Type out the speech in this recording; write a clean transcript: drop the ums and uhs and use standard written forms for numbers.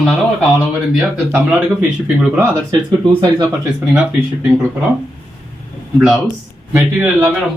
உங்களுக்கு all over India, தமிழ்நாடுக்கு free shipping கொடுக்குறோம். Other ஸ்டேட்ஸ்க்கு two சாரீஸாக purchase பண்ணீங்கன்னா ஃப்ரீ ஷிப்பிங் கொடுக்குறோம். பிளவுஸ் மெட்டீரியல் எல்லாமே ரொம்ப.